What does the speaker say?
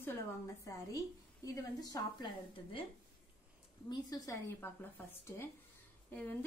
மீஷோவில் வாங்கின சாரீ. இது வந்து ஷாப்பில் எடுத்தது. மீஷோ சாரியை பார்க்கலாம் ஃபஸ்ட்டு. இது வந்து